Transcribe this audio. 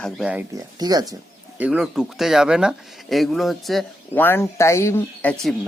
থাকবে আইডিয়া, ঠিক আছে? এগুলো টুকতে যাবে না, এগুলো হচ্ছে one time achievement.